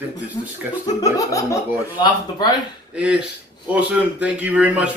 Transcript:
That is disgusting, mate. Oh my god. Laugh at the bro. Yes. Awesome. Thank you very much.